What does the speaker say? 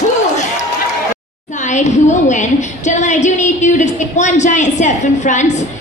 Side who will win. Gentlemen, I do need you to take one giant step in front.